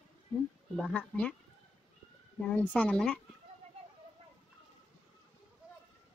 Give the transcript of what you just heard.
Baha pa na. Naunsa naman na.